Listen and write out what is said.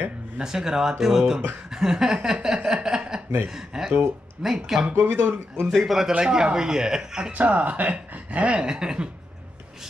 नशे करवाते हो तुम? नहीं तो नहीं, हमको भी तो उनसे ही पता चला कि हाँ भाई ये है। अच्छा है।